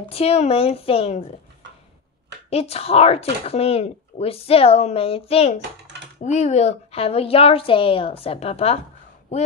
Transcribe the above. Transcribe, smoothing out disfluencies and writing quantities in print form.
Too many things. It's hard to clean with so many things. We will have a yard sale, said Papa. We